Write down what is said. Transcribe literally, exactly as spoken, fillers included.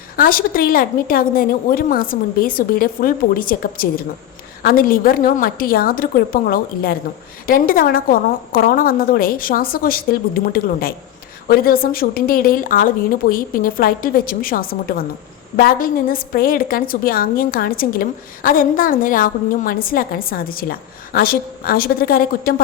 ആശുപത്രിയിൽ അഡ്മിറ്റ് ആകുന്നതിന് ഒരു മാസം മുൻപേ സുബിയുടെ full body checkup ചെയ്തിരുന്നു. അന്ന് ലിവറിനോ മറ്റ് യാതൊരു കുഴപ്പങ്ങളോ ഇല്ലായിരുന്നു. രണ്ട് തവണ കൊറോ കൊറോണ വന്നതോടെ ശ്വാസകോശത്തിൽ ബുദ്ധിമുട്ടുകളുണ്ടായി. ഒരു ദിവസം ഷൂട്ടിന്റെ ഇടയിൽ ആൾ വീണുപോയി. പിന്നെ ഫ്ലൈറ്റിൽ വെച്ചും ശ്വാസമുട്ട് വന്നു. ബാഗിൽ നിന്ന് സ്പ്രേ എടുക്കാൻ സുബി ആംഗ്യം കാണിച്ചെങ്കിലും അതെന്താണെന്ന് രാഹുലിനും മനസ്സിലാക്കാൻ സാധിച്ചില്ല. ആശു ആശുപത്രിക്കാരെ കുറ്റം.